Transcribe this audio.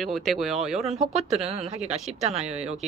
되고요. 이런 헛꽃들은 하기가 쉽잖아요. 여기.